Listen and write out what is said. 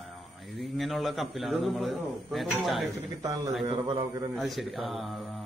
ഇത് ഇങ്ങനെയുള്ള കപ്പിലാണ് നമ്മള് നേരത്തെ ചായ കിട്ടാനുള്ളത്. വേറെ പല ആൾക്കാരും. അത് ശരി.